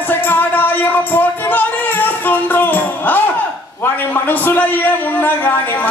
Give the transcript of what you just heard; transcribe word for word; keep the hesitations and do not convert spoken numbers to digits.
కాడ ఏమో పోటీ పడి చేస్తుండ్రు. వాని మనసులో ఏమున్నా గాని.